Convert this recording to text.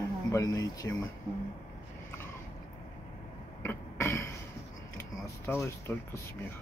Больные темы. Осталось только смех.